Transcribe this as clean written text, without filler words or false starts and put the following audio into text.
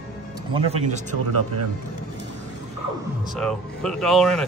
I wonder if we can just tilt it up in. So put $1 in. I